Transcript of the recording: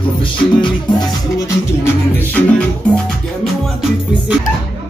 Professionally, I see what you're doing intentionally. Get me want it physically.